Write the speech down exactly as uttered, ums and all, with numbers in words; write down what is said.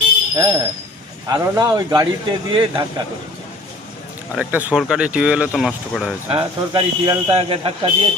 হ্যাঁ, আরও না ওই গাড়িতে দিয়ে ধাক্কা করেছে। আর একটা সরকারি টিউবওয়েলও তো নষ্ট করা হয়েছে। হ্যাঁ, সরকারি টিউবওয়েলটাকে ধাক্কা দিয়ে।